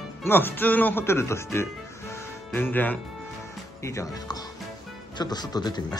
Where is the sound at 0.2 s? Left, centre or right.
Centre.